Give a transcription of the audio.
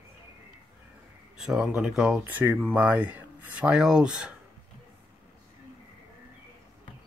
So I'm going to go to my files.